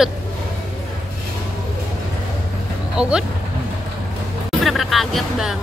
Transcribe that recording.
Oh good. Bener-bener kaget banget.